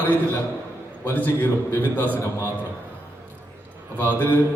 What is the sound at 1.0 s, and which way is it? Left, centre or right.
Mantra, left.